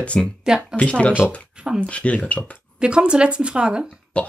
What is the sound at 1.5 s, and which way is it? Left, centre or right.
Speech, right.